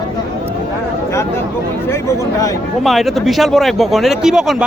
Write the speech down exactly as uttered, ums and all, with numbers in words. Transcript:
ও মা, এটা তো বিশাল বড় এক বকন। এটা কি বকন?